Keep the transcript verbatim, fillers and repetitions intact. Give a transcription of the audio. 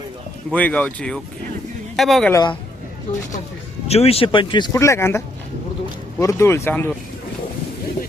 भोयगावची. Okay. काय भाव गेला वा? चोवीसशे पंचवीस. कुठला आहे कांदा? उर्दूळ, चांदूर.